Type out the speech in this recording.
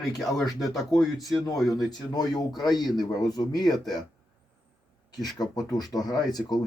Але ж не такою ціною, не ціною України, ви розумієте? Кішка потужно грається, коли.